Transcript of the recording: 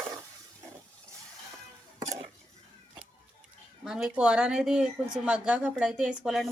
మనం ఈ కూర అనేది కొంచెం మగ్గాక అప్పుడైతే వేసుకోవాలండి.